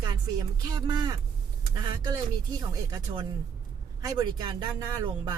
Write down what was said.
การฟรีมันแคบมาก นะคะ ก็เลยมีที่ของเอกชน ให้บริการด้านหน้าโรงพยาบาล